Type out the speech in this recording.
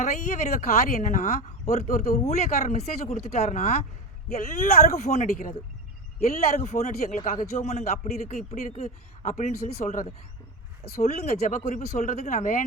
நிறைய பேருக்கு காரியம் என்னென்னா, ஒருத்தர் ஒரு ஊழியக்காரர் மெசேஜ் கொடுத்துட்டாருன்னா எல்லாருக்கும் ஃபோன் அடிக்கிறது. எல்லாருக்கும் ஃபோன் அடித்து எங்களுக்காக ஜெபம் பண்ணுங்க, அப்படி இருக்குது இப்படி இருக்குது அப்படின்னு சொல்லி சொல்கிறது. சொல்லுங்கள், ஜெப குறிப்பு சொல்கிறதுக்கு நான்.